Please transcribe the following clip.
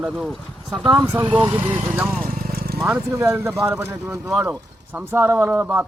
ఉండదు. సతాం సంగోగి భేషజం. మానసిక వ్యాధులతో బాధపడినటువంటి వాడు సంసార వల్ల.